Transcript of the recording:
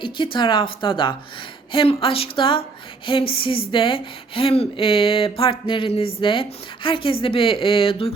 İki tarafta da hem aşkta hem sizde hem partnerinizde herkeste bir duygu.